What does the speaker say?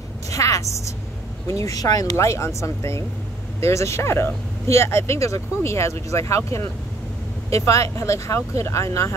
Cast, when you shine light on something, there's a shadow. I think there's a quote he has, which is like, how could I not have